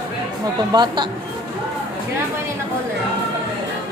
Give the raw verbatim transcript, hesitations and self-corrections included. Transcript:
Mga pambata. Ganahan ko ni na color.